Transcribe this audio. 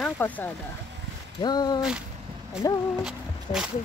Ng kalsada. Yan. Hello.